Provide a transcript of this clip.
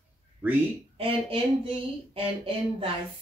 Read. And in thee and in thy